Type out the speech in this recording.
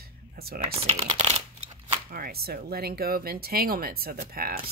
That's what I see. All right, so letting go of entanglements of the past.